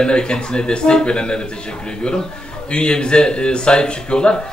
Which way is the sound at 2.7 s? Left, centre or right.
Left.